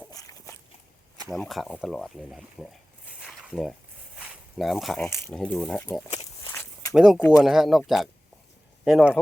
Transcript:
น้ำขังตลอดเลยนะครับ เนี่ย น้ำขังให้ดูนะฮะเนี่ย ไม่ต้องกลัวนะฮะนอกจาก แน่นอนเขา